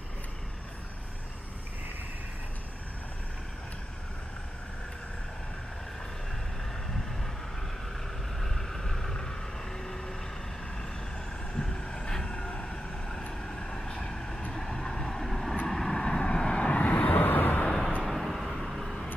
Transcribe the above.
(no speech)